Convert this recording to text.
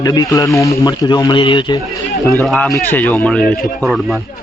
ડબ્બી કલરનું અમુક મરચું જોવા મળી રહ્યું છે. તો મિત્રો, આ મિક્સે જોવા મળી રહ્યું છે ફોરવર્ડ માલ.